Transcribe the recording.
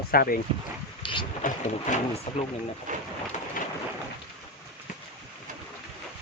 ทราบเอง เดี๋ยวผมกินอีกสักลูกหนึ่งนะครับ